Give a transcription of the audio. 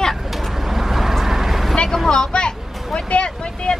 នេះកុំរកមួយទៀតមួយទៀត។